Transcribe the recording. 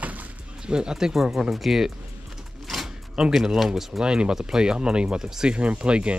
I think we're gonna get, I'm getting the longest ones. I ain't even about to play. I'm not even about to sit here and play games.